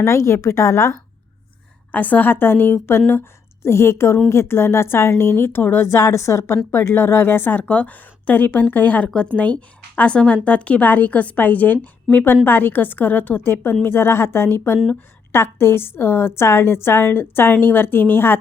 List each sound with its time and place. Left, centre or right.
0.0 s a woman's voice: left
1.9 s a woman's voice: left
6.7 s a woman's voice: left
7.6 s a woman's voice: left